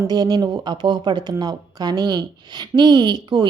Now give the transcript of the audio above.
ఉంది అని నువ్వు అపోహపడుతున్నావు. కానీ నీకు.